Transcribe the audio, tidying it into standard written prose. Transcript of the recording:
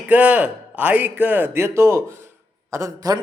ऐक ऐक, देतो आता थंड.